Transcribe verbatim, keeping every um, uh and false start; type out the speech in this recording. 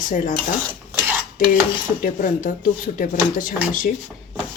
असेल आता तेल सुटेपर्यंत, तूप सुटेपर्यंत छान अशी.